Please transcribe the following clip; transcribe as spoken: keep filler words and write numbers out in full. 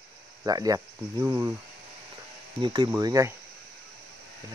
Lại đẹp như như cây mới ngay.